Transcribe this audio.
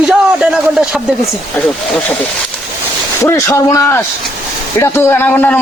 বিরাট anaconda সাপ দেখেছি। আসো আমার সাথে। ওরে সর্বনাশ, এটা তো অ্যানাকোন্ডা।